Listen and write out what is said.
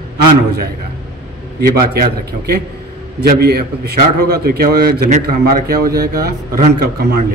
On हो जाएगा। ये बात याद रखें, ओके। जब ये आपस में शॉर्ट होगा तो क्या होगा, जनरेटर हमारा क्या हो जाएगा, रन का कमांड।